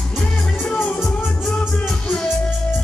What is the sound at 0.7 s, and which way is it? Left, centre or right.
Music, left.